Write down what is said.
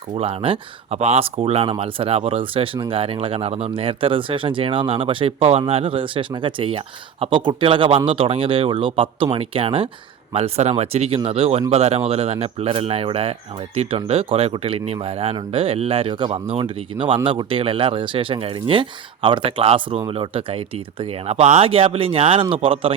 സ്കൂളാണ്. അപ്പോൾ ആ സ്കൂളിലാണ് മത്സരം. അപ്പോൾ രജിസ്ട്രേഷനും കാര്യങ്ങളൊക്കെ നടന്നു. നേരത്തെ രജിസ്ട്രേഷൻ ചെയ്യണമെന്നാണ്, പക്ഷേ ഇപ്പോൾ വന്നാലും രജിസ്ട്രേഷനൊക്കെ ചെയ്യാം. അപ്പോൾ കുട്ടികളൊക്കെ വന്ന് തുടങ്ങിയതേ ഉള്ളൂ. 10 മണിക്കാണ് മത്സരം വച്ചിരിക്കുന്നത്. 9:30 മുതൽ തന്നെ പിള്ളേരെല്ലാം ഇവിടെ എത്തിയിട്ടുണ്ട്. കുറേ കുട്ടികൾ ഇനിയും വരാനുണ്ട്. എല്ലാവരും ഒക്കെ വന്നുകൊണ്ടിരിക്കുന്നു. വന്ന കുട്ടികളെല്ലാം രജിസ്ട്രേഷൻ കഴിഞ്ഞ് അവിടുത്തെ ക്ലാസ് റൂമിലോട്ട് കയറ്റി ഇരുത്തുകയാണ്. അപ്പോൾ ആ ഗ്യാപ്പിൽ ഞാനൊന്ന് പുറത്തിറങ്ങി.